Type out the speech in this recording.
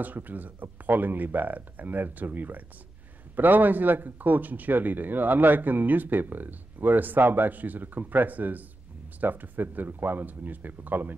Script is appallingly bad and an editor rewrites. But otherwise, he's like a coach and cheerleader. You know, unlike in newspapers, where a sub actually sort of compresses stuff to fit the requirements of a newspaper column.